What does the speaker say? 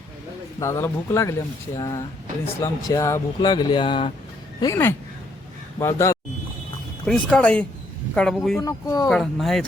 दादाला भूक लागली आमच्या, प्रिन्सला आमच्या भूक लागल्या, हे की नाही बाळ? दादा, प्रिन्स, काढा हे, काढा बघू हे. नको. काढा नाही.